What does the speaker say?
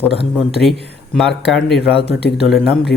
প্রধানমন্ত্রী মার্ক কার্নির রাজনৈতিক দলের নাম।